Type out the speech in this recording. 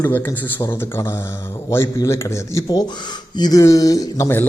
Vacancies வர்றதுக்கான வாய்ப்புகளே கிடையாது. இப்போது இது நம்ம எல்லா